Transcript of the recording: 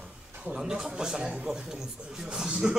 なんでカットしたの僕が吹っ飛ぶんですか。